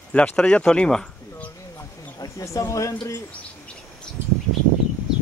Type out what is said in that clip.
La Estrella Tolima. Aquí estamos, Henry.